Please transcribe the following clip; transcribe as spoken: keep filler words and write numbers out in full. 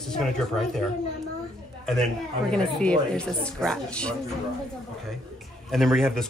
It's gonna drip right there. And then we're gonna see if there's a scratch. Okay. And then we have this.